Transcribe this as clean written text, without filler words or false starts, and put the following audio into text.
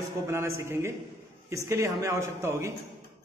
Scope बनाना सीखेंगे। इसके लिए हमें आवश्यकता होगी।